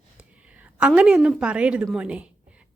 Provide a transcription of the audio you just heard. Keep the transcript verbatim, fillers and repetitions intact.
അങ്ങനെയൊന്നും പറയരുത് മോനെ.